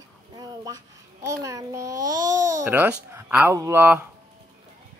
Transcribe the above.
Terus Allah.